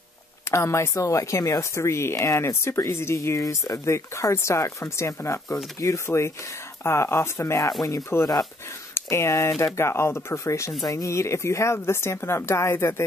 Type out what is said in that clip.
My Silhouette Cameo 3, and it's super easy to use. The cardstock from Stampin' Up! Goes beautifully off the mat when you pull it up, and I've got all the perforations I need. If you have the Stampin' Up! Die that